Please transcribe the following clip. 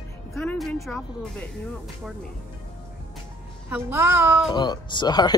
You kind of venture off a little bit and you won't record me. Hello? Oh, sorry.